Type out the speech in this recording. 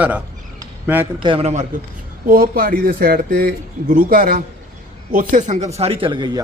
گھر آ، میں کیمرہ مار کے، اوہ پہاڑی دے سائیڈ تے گرو گھر آ، اوتھے سنگت ساری چل گئی آ۔